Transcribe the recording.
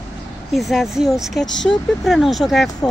Esvaziou os ketchup para não jogar fora.